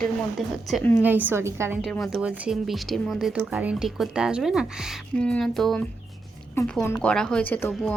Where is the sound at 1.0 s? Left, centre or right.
Centre.